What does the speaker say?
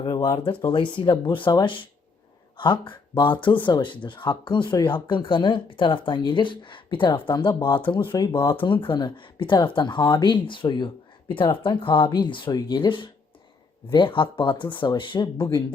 Vardır. Dolayısıyla bu savaş hak batıl savaşıdır. Hakkın soyu, hakkın kanı bir taraftan gelir. Bir taraftan da batılın soyu, batılın kanı. Bir taraftan Habil soyu, bir taraftan Kabil soyu gelir. Ve hak batıl savaşı bugün.